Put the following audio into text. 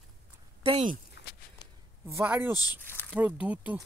Tem vários produtos.